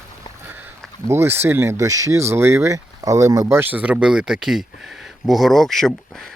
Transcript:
Були сильні дощі, зливи, але ми, бачите, зробили такий бугорок, щоб